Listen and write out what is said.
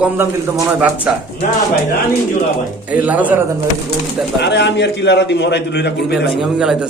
কম দাম দিলে তো মনে হয় বাচ্চা। না ভাই, রানিং জোড়া ভাই। এই লারা ছাড়া দেন ভাই, কবুতর দেন ভাই। আরে আমি আর কি লারা দি মরাই তুলে এটা করবে। ভেঙে ভেঙে গেলাইতেছে।